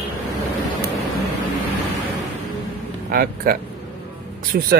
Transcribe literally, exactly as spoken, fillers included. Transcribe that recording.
Agak susah.